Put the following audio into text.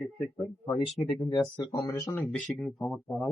এর সাথে কিন্তু অ্যাশের কম্বিনেশন অনেক বেশি কিন্তু চমৎকার হয়।